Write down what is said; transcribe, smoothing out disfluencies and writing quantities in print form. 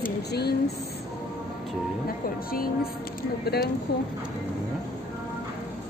Em jeans, Ok. Na cor jeans, no branco.